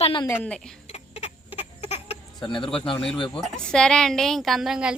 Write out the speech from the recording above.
అన్నం తింది. సరే, నిద్రకు వచ్చి నాకు నీళ్ళు వైపు. సరే అండి, ఇంక అందరం కలిసి.